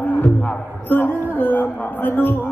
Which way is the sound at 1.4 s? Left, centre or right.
Left.